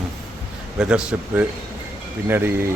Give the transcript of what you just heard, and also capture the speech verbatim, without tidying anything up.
Weather strip பின்னாடி.